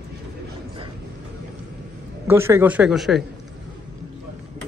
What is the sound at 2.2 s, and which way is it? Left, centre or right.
A man's voice, centre.